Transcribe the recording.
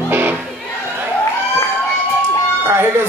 All right, here goes.